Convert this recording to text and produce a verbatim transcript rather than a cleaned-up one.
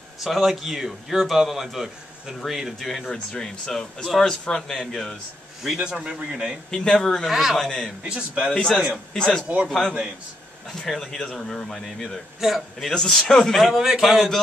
So I like you. You're above on my book than Reed of Do Androids Dream. So as Look. far as frontman goes, Reed doesn't remember your name? He never remembers How? my name. He's just as bad as He says, I am. He says, I'm horrible with names. Apparently he doesn't remember my name either. Yeah. And he does the show with me. Pineapple Pineapple.